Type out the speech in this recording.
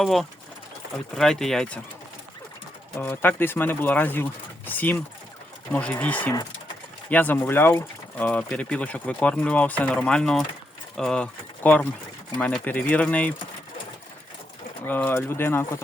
Відправляйте яйця. Так десь в мене було разів 7, може 8. Я замовляв, перепілочок викормлював, все нормально. Корм у мене перевірений. Людина, котра